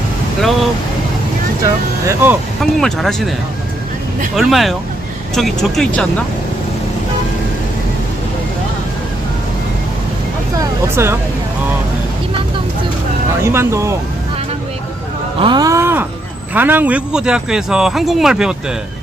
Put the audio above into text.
Hello. 진짜? 네, 한국말 잘하시네. 얼마예요? 저기 적혀 있지 않나? 없어요. 없어요? 네. 이만동쯤. 아, 이만동. 다낭 외국어. 아, 다낭 외국어 대학교에서 한국말 배웠대.